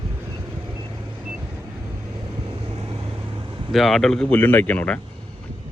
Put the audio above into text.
ഇത് ആടുകൾക്ക് പുല്ലുണ്ടാക്കിയാണ് ഇവിടെ.